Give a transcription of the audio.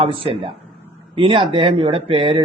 ആവശ്യമില്ല. ഇനി അദ്ദേഹം ഇവിടെ പേര്.